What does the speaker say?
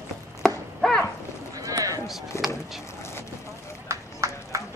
Nice pitch.